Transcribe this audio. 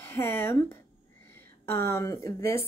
Hemp. This